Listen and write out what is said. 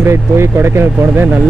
Right போய் கொடைக்கானல் போனதே நல்ல.